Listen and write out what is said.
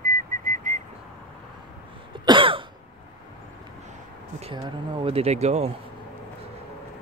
Okay, I don't know where did they go.